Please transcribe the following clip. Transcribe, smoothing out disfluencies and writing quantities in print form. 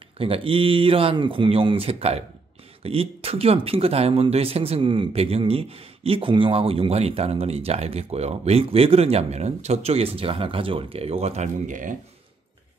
그러니까 이러한 공룡 색깔, 이 특유한 핑크 다이아몬드의 생성 배경이 이 공룡하고 연관이 있다는 건 이제 알겠고요. 왜 그러냐면은 저쪽에서 제가 하나 가져올게요. 요거 닮은 게.